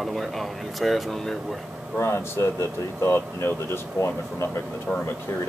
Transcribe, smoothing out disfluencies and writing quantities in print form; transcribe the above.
The way, in the classroom, everywhere. Brian said that he thought, the disappointment from not making the tournament carried